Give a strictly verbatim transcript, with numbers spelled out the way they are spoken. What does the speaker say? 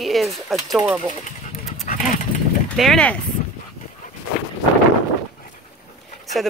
Is adorable. Hey, Baroness. So the